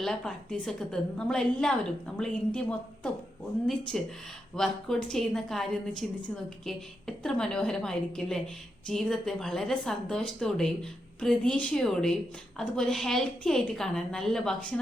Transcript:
പ്രാക്ടീസൊക്കെ തന്ന് നമ്മളെല്ലാവരും, നമ്മൾ ഇന്ത്യ മൊത്തം ഒന്നിച്ച് വർക്കൗട്ട് ചെയ്യുന്ന കാര്യം ഒന്ന് ചിന്തിച്ച് നോക്കിക്കേ, എത്ര മനോഹരമായിരിക്കില്ലേ? ജീവിതത്തെ വളരെ സന്തോഷത്തോടെയും പ്രതീക്ഷയോടെയും അതുപോലെ ഹെൽത്തി ആയിട്ട് കാണാൻ നല്ല ഭക്ഷണ.